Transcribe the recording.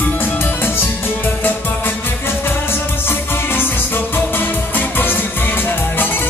Σίγουρα θα πάνε μια και φτάσαμε σε κίνηση στο χώρο δίπλα στη φυλακή.